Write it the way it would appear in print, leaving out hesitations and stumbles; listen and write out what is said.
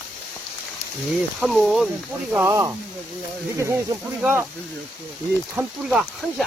이 삼은 뿌리가 이렇게 생긴 뿌리가 이 참뿌리가 항시.